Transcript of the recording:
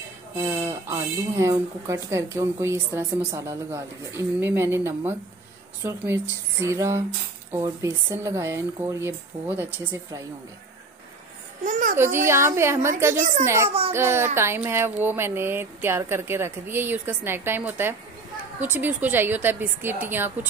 आलू हैं उनको कट करके उनको ये इस तरह से मसाला लगा लिया। इनमें मैंने नमक, सुर्ख मिर्च, ज़ीरा और बेसन लगाया इनको और ये बहुत अच्छे से फ्राई होंगे। तो जी यहाँ पे अहमद का जो स्नैक टाइम है वो मैंने तैयार करके रख दिया। ये उसका स्नैक टाइम होता है, कुछ भी उसको चाहिए होता है, बिस्किट या कुछ।